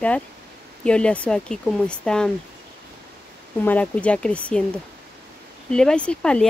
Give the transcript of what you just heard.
E olha só aqui como está o maracujá crescendo. Ele vai se espalhar.